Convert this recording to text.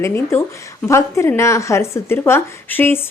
ನಿಂತು ಭಕ್ತರನ್ನ ಹರಸುತ್ತಿರುವ ಶ್ರೀ.